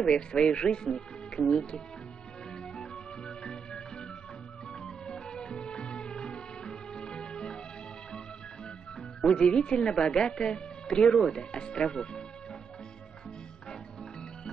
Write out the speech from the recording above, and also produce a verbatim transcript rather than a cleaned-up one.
В своей жизни книги. Удивительно богата природа островов.